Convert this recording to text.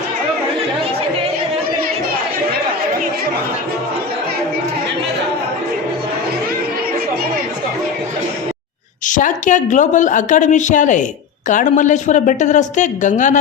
Shakya global academy ಶಾಲೆ, ಕಾಡುಮಲ್ಲೇಶ್ವರ ಬೆಟ್ಟದ ರಸ್ತೆ, ಗಂಗಾನಗರ.